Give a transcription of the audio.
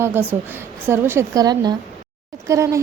असो, सर्व शेतकऱ्यांना.